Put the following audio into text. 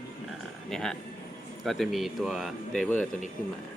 เนี่ยฮะ ก็จะมีตัว driver ตัวนี้ขึ้นมา